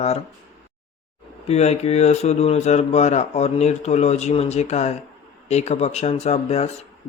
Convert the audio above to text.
PYQ 2012. Ornithology म्हणजे काय? एक पक्ष्यांचा अभ्यास.